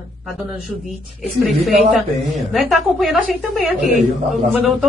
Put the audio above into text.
A dona Judite, ex-prefeita, né? Tá acompanhando a gente também aqui. Mandou.